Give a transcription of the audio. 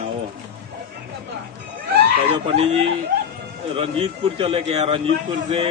वो तो जो पंडित जी रंजीतपुर चले गए, रंजीतपुर से